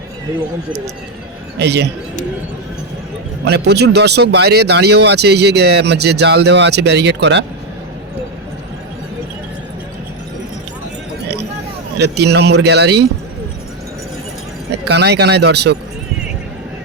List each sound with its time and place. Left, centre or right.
1.5 s speech: right
3.4 s speech: right
11.9 s speech: right
14.8 s speech: right